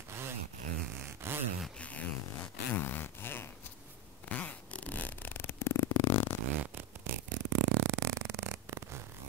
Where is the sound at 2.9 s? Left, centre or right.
Left.